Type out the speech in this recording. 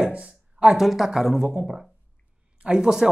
Ah, então ele está caro, eu não vou comprar. Aí você